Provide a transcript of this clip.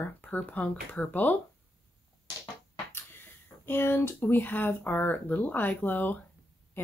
Purpunk Purple. And we have our little eye glow.